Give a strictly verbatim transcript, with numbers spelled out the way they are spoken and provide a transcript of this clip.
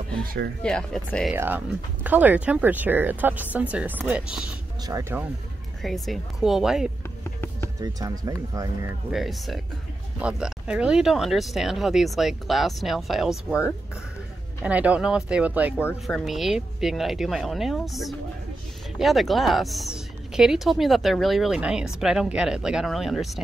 I'm sure. Yeah, it's a um, color, temperature, touch sensor switch. Tritone. Crazy. Cool white. It's a three times magnifying mirror. Cool. Very sick. Love that. I really don't understand how these like glass nail files work. And I don't know if they would like work for me, being that I do my own nails. Yeah, they're glass. Katie told me that they're really, really nice, but I don't get it. Like, I don't really understand.